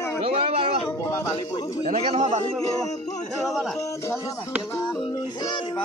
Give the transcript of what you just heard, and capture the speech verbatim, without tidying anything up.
ৰ'বা, ৰ'বা, ৰ'বা। এনেকে নহয়, বালি পৰিব, ৰ'বা। এই ৰ'বা না, ইফালে যোৱা না, কেলা।